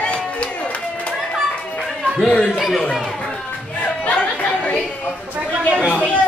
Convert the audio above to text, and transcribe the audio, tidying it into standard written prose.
Very good. Now,